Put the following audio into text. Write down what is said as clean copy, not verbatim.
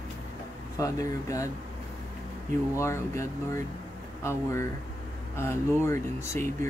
Father, O God, you are, O God, Lord, our Lord and Savior.